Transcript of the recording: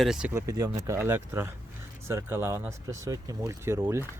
Стеклопідйомника, електрозеркала у нас присутні, мультируль.